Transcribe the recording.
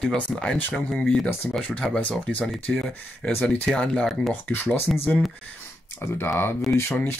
Diversen Einschränkungen, wie dass zum Beispiel teilweise auch die Sanitäranlagen noch geschlossen sind. Also da würde ich schon nicht